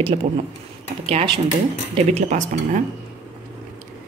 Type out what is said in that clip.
டெபிட்டில் போடணும். அப்போ கேஷ் வந்து டெபிட்டில் பாஸ் பண்ணுங்கள்.